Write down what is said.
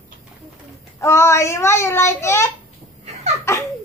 Oh, Ima, you like it?